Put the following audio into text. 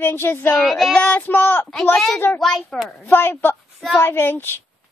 Inches. So the small plushes are 5 inch.